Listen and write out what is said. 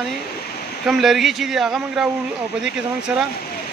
کوم لرګي چې دي هغه موږ راوړو، او په دې کې زموږ سره.